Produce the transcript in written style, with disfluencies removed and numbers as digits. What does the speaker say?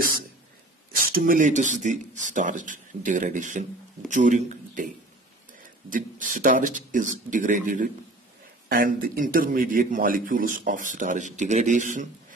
This stimulates the starch degradation during day. The starch is degraded and the intermediate molecules of starch degradation.